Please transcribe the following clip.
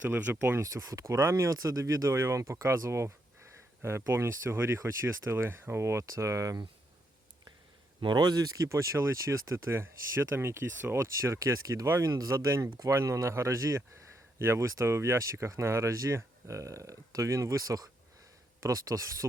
Вже повністю футкурамі, оце де відео я вам показував. Повністю горіх очистили. От, Морозівський почали чистити, ще там якісь, от Черкеський 2 він за день буквально на гаражі. Я виставив в ящиках на гаражі, то він висох просто.